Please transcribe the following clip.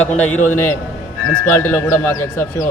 కాకుండా ఈ రోజునే మున్సిపాలిటీలో కూడా మాకు ఎక్సాఫిషియో.